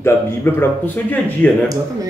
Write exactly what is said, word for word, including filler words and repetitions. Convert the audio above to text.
Da Bíblia para o seu dia a dia, né? Exatamente.